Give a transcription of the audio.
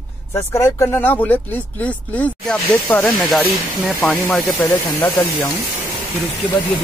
Subscribe करना ना भूले, please please please. आप देख पा रहे हैं मैं गाड़ी में पानी मार के पहले ठंडा कर लिया हूँ, फिर उसके बाद ये।